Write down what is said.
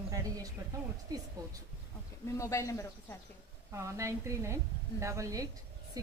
Ready చేసి పెడతాం, వచ్చి తీసుకోవచ్చు. ఓకే, మీ మొబైల్ నెంబర్ ఒకసారి. 93988.